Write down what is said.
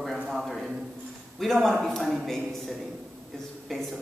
While they're in. We don't want to be funding babysitting, is basically.